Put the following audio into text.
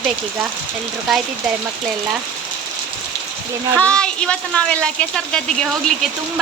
ಬೇಕೀಗ ಎಲ್ಲರೂ ಕಾಯ್ತಿದ್ದಾರೆ ಮಕ್ಕಳೆಲ್ಲ. ಇಲ್ಲಿ ನೋಡಿ. ಹಾಯ್, ಇವತ್ತು ನಾವೆಲ್ಲ ಕೆಸರುಗದ್ದೆಗೆ ಹೋಗ್ಲಿಕ್ಕೆ ತುಂಬಾ.